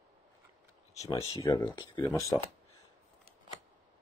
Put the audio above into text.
1枚シリアルが来てくれました。